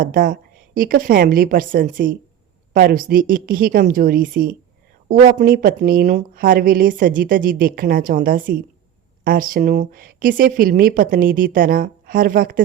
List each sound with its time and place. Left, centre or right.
0.0 s speech: right